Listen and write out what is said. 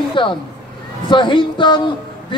Verhindern.